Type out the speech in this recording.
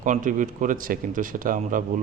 Contribute করেছে, কিন্তু সেটা আমরা ভুল।